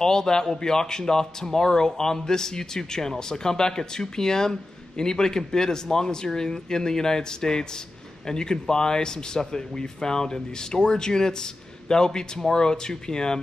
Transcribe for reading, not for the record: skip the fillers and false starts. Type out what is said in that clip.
All that will be auctioned off tomorrow on this YouTube channel. So come back at 2 p.m. Anybody can bid as long as you're in the United States, and you can buy some stuff that we found in these storage units. That will be tomorrow at 2 p.m.